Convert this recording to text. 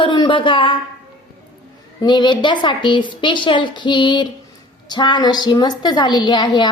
करून बघा. नैवेद्यासाठी स्पेशल खीर छान अशी मस्त झालेली आहे.